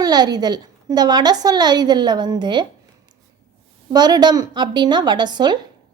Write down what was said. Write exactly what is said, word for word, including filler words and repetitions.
அறிதல். இந்த வடசொல் அறிதலில் வந்து வருடம் அப்படின்னா வடசொல்.